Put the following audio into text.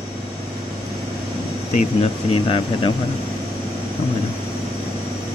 Ti thungc ni ta phet dau kha. Thang mei.